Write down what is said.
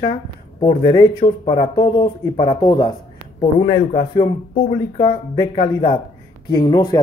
Por derechos para todos y para todas, por una educación pública de calidad. Quien no se